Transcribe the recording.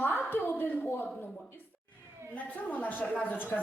Один одному. На цьому наша казочка.